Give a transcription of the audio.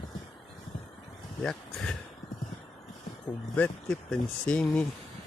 Як убити пенсійний.